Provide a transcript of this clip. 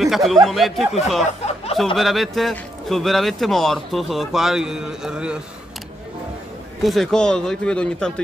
Beccato in un momento in cui sono veramente morto, sono qua. Tu sei cosa? Io ti vedo ogni tanto.